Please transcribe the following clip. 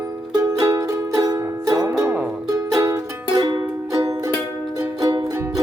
โซโล่